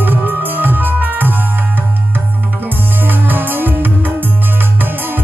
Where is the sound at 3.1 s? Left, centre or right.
Right.